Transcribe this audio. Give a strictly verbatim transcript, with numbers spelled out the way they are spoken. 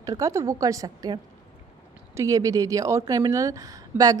का, तो वो कर सकते हैं। तो ये भी दे दिया। और क्रिमिनल बैक।